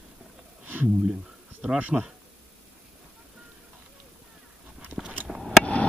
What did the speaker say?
Фу, блин, страшно.